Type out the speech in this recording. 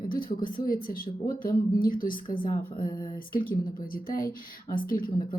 Тут фокусується, щоб от там мені хтось сказав, скільки в мене буде дітей, а скільки в мене.